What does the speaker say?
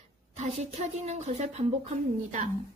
다시 켜지는 것을 반복합니다.